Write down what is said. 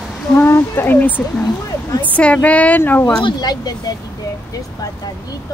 What? I miss it now. It's 7:01. You would like the teddy bear. There's Patalito.